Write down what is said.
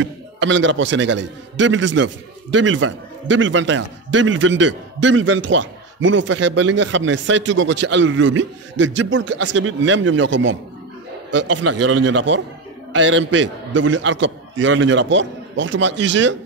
Amel nga rapport sénégalais yi 2019, 2020, 2021, 2022, 2023, mënoo fexe ba li nga xam ne saytu nga ko ci alal réew mi nga jébbal ko askan bi neem ñoom ñoo ko moom. OFNAC yore nañu rapport, ARMP devenu ARCOP yore nañu rapport, waxtuma IGE.